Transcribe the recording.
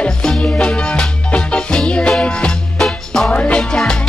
Feel it all the time.